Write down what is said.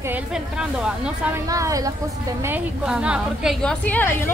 Que él va entrando, no sabe nada de las cosas de México, nada, porque yo así era, yo no.